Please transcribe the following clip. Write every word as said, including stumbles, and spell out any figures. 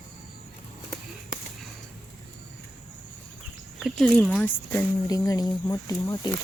કેટલી મસ્ત રીંગણી મોટી મોટી.